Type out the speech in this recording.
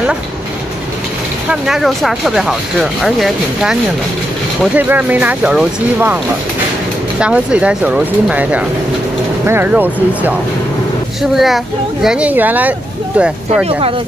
了，他们家肉馅儿特别好吃，而且挺干净的。我这边没拿绞肉机，忘了，下回自己带绞肉机买点儿，买点儿肉自己绞，是不是？人家原来对多少钱？